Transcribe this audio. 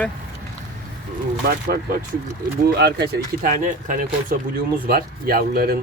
Bak bak bak, şu bu arkadaşlar, iki tane Cane Corso Blue'umuz var. Yavruların.